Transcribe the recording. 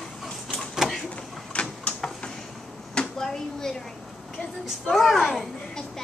Why are you littering? Because it's fun.